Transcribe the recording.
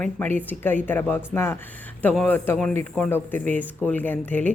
ಮಾಡಿ ಚಿಕ್ಕ ಈ ಥರ ಬಾಕ್ಸ್ನ ತೊಗೊಂಡು ಇಟ್ಕೊಂಡು ಹೋಗ್ತಿದ್ವಿ ಸ್ಕೂಲ್ಗೆ ಅಂಥೇಳಿ.